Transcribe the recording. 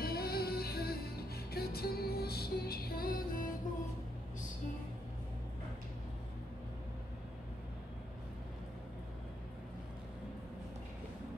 같은 곳을 향하고 있어.